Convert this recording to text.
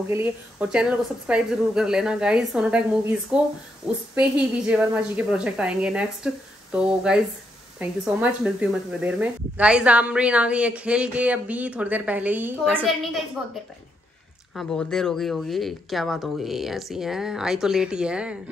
के लिए। और चैनल को सब्सक्राइब जरूर कर लेना गाइज, सोनोटेक मूवीज को, उस पे ही विजय वर्मा जी के प्रोजेक्ट आएंगे नेक्स्ट। तो guys thank you so much, मिलती हूँ मैं थोड़ी देर में। गाइज आमरीन आ गई है खेल के अभी थोड़ी देर पहले ही। थोड़ी देर नहीं गाइस, बहुत देर पहले। हाँ बहुत देर हो गई होगी, क्या बात हो गई ऐसी है, आई तो लेट ही है।